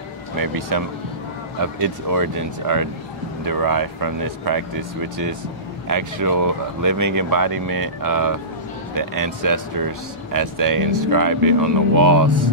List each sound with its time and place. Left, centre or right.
0.4 s speech: right